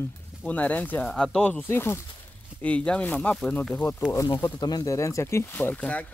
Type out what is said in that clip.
Una herencia a todos sus hijos. Y ya mi mamá pues nos dejó a nosotros también de herencia aquí. Para acá.